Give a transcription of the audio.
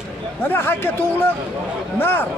Mana hakka to'g'liq nar.